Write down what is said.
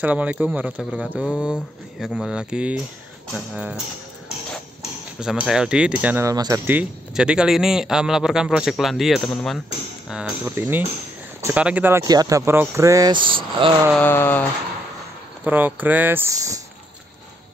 Assalamualaikum warahmatullahi wabarakatuh. Ya, kembali lagi bersama saya Aldi di channel Mas Hardi. Jadi kali ini melaporkan proyek Pelandi ya teman-teman. Nah, seperti ini. Sekarang kita lagi ada progres.